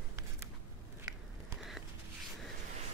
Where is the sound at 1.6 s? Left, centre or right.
Centre.